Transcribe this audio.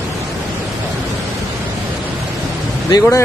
ഇതിൽ കൂടെ.